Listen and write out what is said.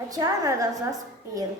Сначала надо за спинку.